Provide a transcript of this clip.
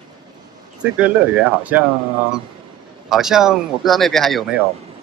这个乐园好像我不知道那边还有没有。